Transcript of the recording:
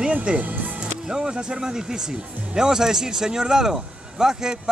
Lo vamos a hacer más difícil. Le vamos a decir, señor Dado, baje.